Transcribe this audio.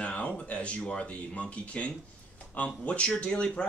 Now, as you are the Monkey King, what's your daily practice?